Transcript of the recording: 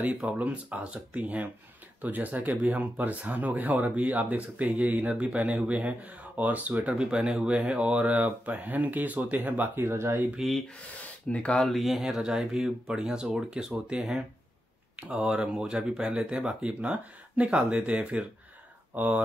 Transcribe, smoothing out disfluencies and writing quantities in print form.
Problems आ सकती हैं। तो जैसा कि अभी हम परेशान हो गए और अभी आप देख सकते हैं ये इनर भी पहने हुए हैं और स्वेटर भी पहने हुए हैं और पहन के ही सोते हैं। बाकी रज़ाई भी निकाल लिए हैं, रज़ाई भी बढ़िया से ओढ़ के सोते हैं और मोजा भी पहन लेते हैं, बाकी अपना निकाल देते हैं फिर। और।